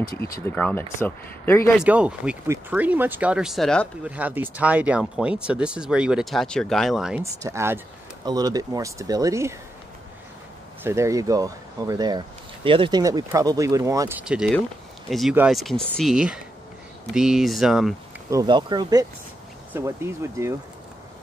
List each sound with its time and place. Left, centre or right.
0.2 s speech: centre
1.8 s speech: centre
10.8 s speech: centre
18.3 s speech: centre